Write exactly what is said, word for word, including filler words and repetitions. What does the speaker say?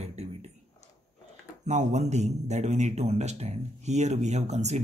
Activity. Now one thing that we need to understand, here we have considered.